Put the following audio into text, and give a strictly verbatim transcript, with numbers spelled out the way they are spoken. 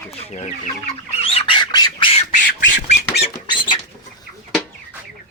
Share করি।